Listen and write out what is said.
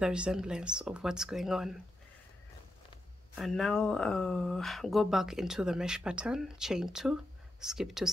The resemblance of what's going on. And now go back into the mesh pattern, chain 2, skip 2